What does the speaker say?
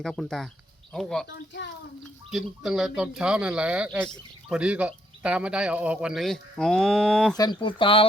ครับคุณตา เขาก็ ตอนเช้า กินตั้งแต่ตอนเช้านั่นแหละเอ้ยพอดีก็ตามมาได้เอาออกวันนี้ อ๋อ เส้นปูตา